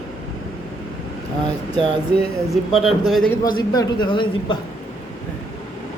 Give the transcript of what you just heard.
আচ্ছা, যে জিব্বাটা একটু দেখাই দেখি, তোমার জিব্বা একটু দেখা যায় জিব্বা।